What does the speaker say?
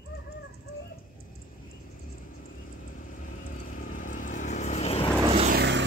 (no speech)